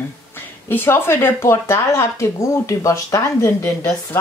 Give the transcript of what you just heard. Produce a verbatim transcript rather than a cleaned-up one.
Ich hoffe, der Portal habt ihr gut überstanden, denn das war